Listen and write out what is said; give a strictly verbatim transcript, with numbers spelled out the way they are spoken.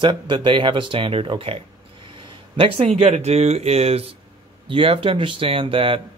Accept that they have a standard, okay. Next thing you gotta do is you have to understand that